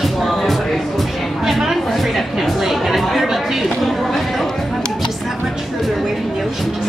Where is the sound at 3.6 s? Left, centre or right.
Centre.